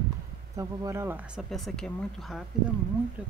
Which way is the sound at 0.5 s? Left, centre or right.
Centre.